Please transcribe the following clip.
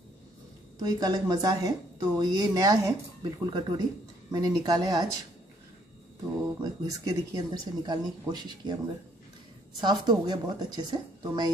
तो एक अलग मज़ा है। तो ये नया है बिल्कुल कटोरी, मैंने निकाला है आज। तो घिस के देखिए अंदर से निकालने की कोशिश किया, मगर साफ़ तो हो गया बहुत अच्छे से। तो मैं।